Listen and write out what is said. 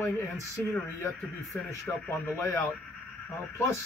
And scenery yet to be finished up on the layout. Plus